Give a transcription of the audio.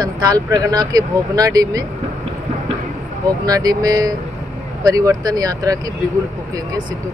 संथाल परगना के भोगनाडीह में परिवर्तन यात्रा की बिगुल फूकेंगे सिद्धू